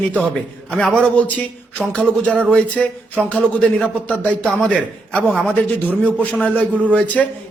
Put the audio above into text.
নিতে হবে। আমি আবারও বলছি, সংখ্যালঘু যারা রয়েছে, সংখ্যালঘুদের নিরাপত্তার দায়িত্ব আমাদের, এবং আমাদের যে ধর্মীয় উপাসনালয়গুলো রয়েছে।